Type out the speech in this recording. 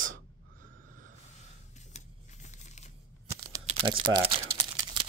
Next pack.